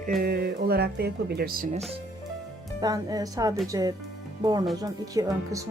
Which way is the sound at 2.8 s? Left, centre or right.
Centre.